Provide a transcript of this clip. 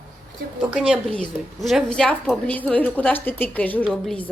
Только не облизуй. Вже взяв, пооблизував, я говорю, куди ж ти тикаєш, говорю, облизав.